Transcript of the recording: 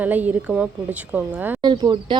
நல்லா இறுக்கமாக பிடிச்சிக்கோங்க. போட்டு.